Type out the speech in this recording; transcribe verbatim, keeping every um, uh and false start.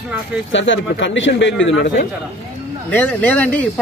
Sir sir ఇప్పుడు condition bail మీద ఉన్నాడా సార్? లేదు లేదండి.